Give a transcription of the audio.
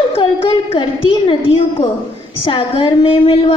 कलकल करती नदियों को सागर में मिलवा।